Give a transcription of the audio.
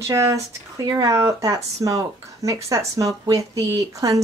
Just clear out that smoke, mix that smoke with the